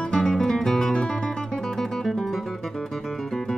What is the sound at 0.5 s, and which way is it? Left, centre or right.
Guitar, centre.